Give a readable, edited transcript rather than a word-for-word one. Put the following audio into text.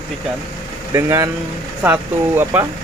Dengan satu apa?